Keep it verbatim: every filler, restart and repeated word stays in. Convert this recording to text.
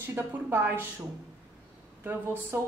Por baixo. Então, eu vou soltar.